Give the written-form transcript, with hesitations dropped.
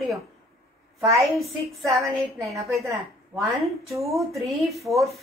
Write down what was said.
முடியும்? 5 6 7 8 9. அப்போ எத்தனை? 1 2 3 4.